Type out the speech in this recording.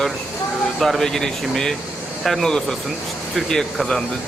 Darbe girişimi, her ne olursa olsun işte Türkiye kazandı.